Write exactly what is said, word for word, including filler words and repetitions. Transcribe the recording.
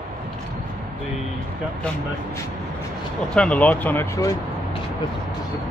The come back. I'll turn the lights on actually. That's